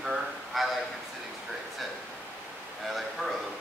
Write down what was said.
Her, I like him sitting straight. Sit. And I like her a little.